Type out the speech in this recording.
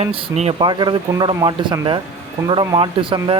Friends, நீங்கள் பார்க்குறது குண்டடம் மாட்டு சந்தை. குண்டடம் மாட்டு சந்தை.